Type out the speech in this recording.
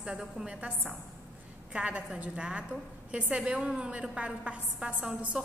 Da documentação. Cada candidato recebeu um número para a participação do sorteio.